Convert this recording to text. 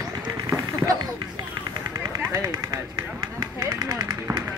Hey, Patrick.